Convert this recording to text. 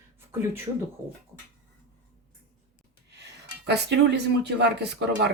Включу духовку. В кастрюлі з мультиварки скороварки.